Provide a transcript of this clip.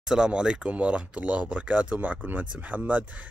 السلام عليكم ورحمة الله وبركاته، معكم المهندس محمد.